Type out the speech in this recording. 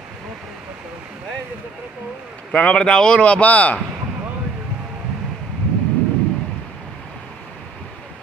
Te han apretado uno, papá.